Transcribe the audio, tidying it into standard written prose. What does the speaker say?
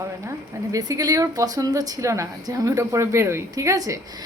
হবে না, মানে বেসিক্যালি ওর পছন্দ ছিল না যে আমি ওটা পরে বেরোই, ঠিক আছে।